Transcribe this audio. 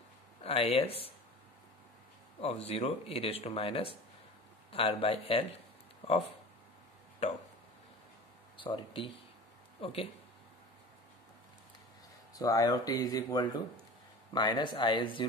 Is of 0 e raised to minus r by L of tau, sorry, t. Okay, so I of t is equal to minus Is0.